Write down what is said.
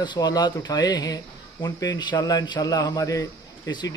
सवालात उठाए हैं, उन पे इंशाल्लाह हमारे ACD।